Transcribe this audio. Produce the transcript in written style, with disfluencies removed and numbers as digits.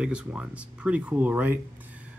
Biggest ones. Pretty cool, right?